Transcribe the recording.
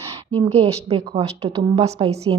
ನಿಮಗೆ ಎಷ್ಟು ಬೇಕೋ ಅಷ್ಟು, ತುಂಬ ಸ್ಪೈಸಿ.